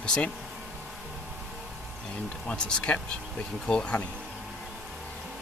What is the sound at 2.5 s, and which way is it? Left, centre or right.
Speech, centre.